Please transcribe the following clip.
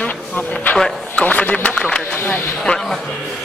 En fait. Ouais, quand on fait des boucles en fait. Ouais, carrément.